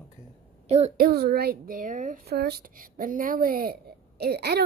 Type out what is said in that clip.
Okay. It was right there first, but now I don't.